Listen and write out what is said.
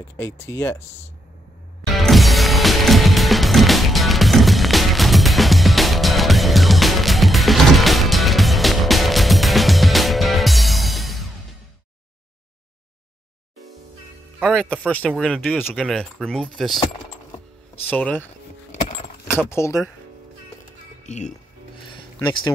ATS. Alright, the first thing we're going to do is we're going to remove this soda cup holder. Ew. Next thing